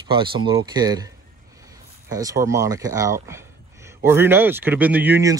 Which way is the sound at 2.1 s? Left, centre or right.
Centre.